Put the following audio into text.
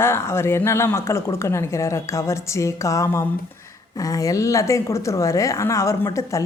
அவர் என்னெல்லாம் மக்களுக்கு கொடுக்க நினைக்கிறாரோ, கவர்ச்சி, காமம் எல்லாத்தையும் கொடுத்துருவாரு. ஆனால் அவர் மட்டும் தள்ளி.